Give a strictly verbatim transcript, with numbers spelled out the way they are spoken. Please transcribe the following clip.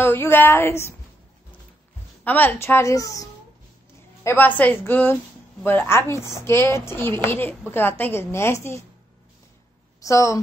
So you guys, I'm about to try this. Everybody says it's good, but I be scared to even eat it because I think it's nasty. So.